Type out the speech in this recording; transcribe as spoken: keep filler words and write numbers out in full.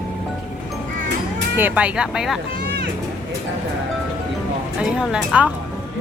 โอเคไปอีกละไปอีกละ อันนี้ทำอะไรเอ้า